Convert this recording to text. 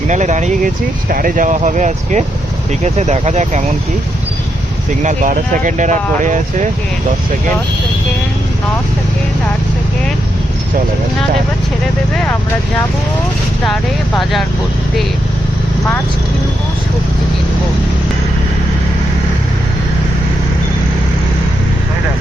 সিগন্যালে দাঁড়িয়ে গেছি, স্টারে যাওয়া হবে আজকে, ঠিক আছে? দেখা যাক কেমন কি। সিগন্যাল 12 সেকেন্ডের আর পড়ে আছে, 10 second, 10 second, 9 second, 8 second. চলো। সিগন্যাল এবার ছেড়ে দেবে, আমরা যাব স্টারে বাজার করতে, মাছ কিনবো, সবজি কিনবো।